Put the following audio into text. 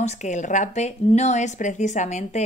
Que el rape no es precisamente